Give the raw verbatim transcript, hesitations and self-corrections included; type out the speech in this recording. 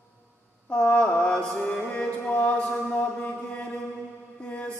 As it was in the beginning, is